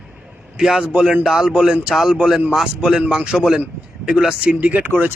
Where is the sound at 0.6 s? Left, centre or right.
Centre.